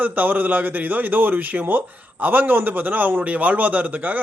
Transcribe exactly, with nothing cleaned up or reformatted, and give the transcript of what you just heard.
அது தவறுதலாக தெரியுதோ, ஏதோ ஒரு விஷயமோ, அவங்க வந்து பார்த்தீங்கன்னா அவங்களுடைய வாழ்வாதாரத்துக்காக.